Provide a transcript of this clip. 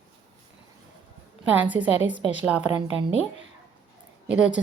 Fancy sari special offer అంటండి. ఇది వచ్చేసి.